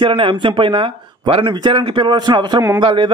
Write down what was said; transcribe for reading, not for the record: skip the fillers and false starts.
అనే అంశంపైన వారిని విచారణకు పిలవాల్సిన అవసరం ఉందా లేదా?